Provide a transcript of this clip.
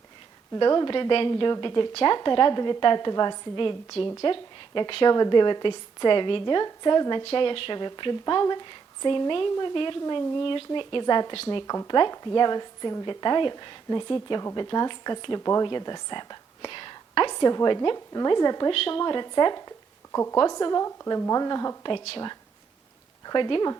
Добрий день, любі дівчата! Рада вітати вас від Ginger. Якщо ви дивитесь це відео, це означає, що ви придбали цей неймовірно ніжний і затишний комплект. Я вас з цим вітаю. Носіть його, будь ласка, з любов'ю до себе. А сьогодні ми запишемо рецепт кокосово-лимонного печива. Ходімо!